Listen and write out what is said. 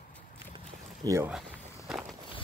Jó.